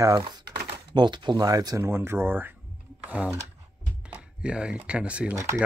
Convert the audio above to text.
Have multiple knives in one drawer. Yeah, you kind of see like the